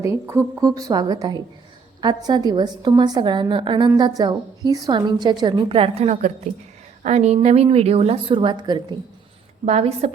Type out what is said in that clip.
खूप खूप स्वागत आहे. आजचा दिवस तुम्हा सगळ्यांना आनंदात जावो ही स्वामींच्या चरणी प्रार्थना करते आणि नवीन व्हिडिओला सुरुवात करते. 22.